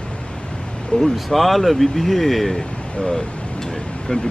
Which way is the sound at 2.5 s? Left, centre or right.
Centre.